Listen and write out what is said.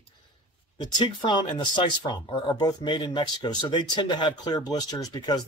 The Tigfram and the Sisfrom are both made in Mexico, so they tend to have clear blisters because